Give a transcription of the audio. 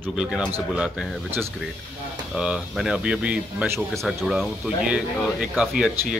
जुगल के नाम से बुलाते हैं, which is great. मैंने अभी अभी मैं शो के साथ जुड़ा हूँ, तो ये एक काफ़ी अच्छी।